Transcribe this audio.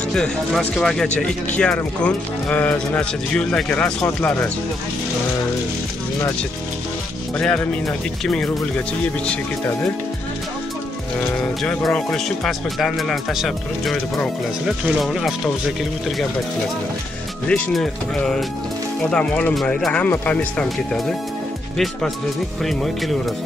Moskvagacha 2,5 kun, значит, yo'ldagi расход lari, значит, 1,5 mingdan 2000 rublgacha yeb ichishga ketadi. Joy bron qilish uchun pasport данные larni tashlab turib, joyda bron qilasizlar. To'lovni avtobusga kelib o'tirgan payt qilasizlar. Лишний odam olinmaydi, hamma по местам ketadi. Без посредник, прямой kelaverasizlar.